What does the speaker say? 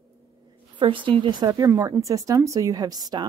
First, you need to set up your Morton system so you have stop.